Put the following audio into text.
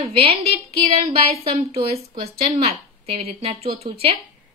When did Kiran buy some toys? Question mark. તેવી રીતના ચોથું છે.